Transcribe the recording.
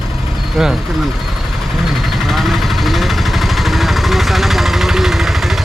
വിൽക്കുന്നുണ്ട്. അതാണ് ഇതിൽ. പിന്നെ ഇറച്ചി മസാല, മുളക് പൊടി ഇതിനകത്ത്.